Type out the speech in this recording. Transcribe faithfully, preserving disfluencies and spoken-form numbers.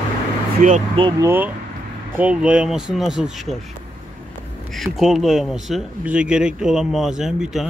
Fiat Doblo kol dayaması nasıl çıkar? Şu kol dayaması, bize gerekli olan malzeme bir tane.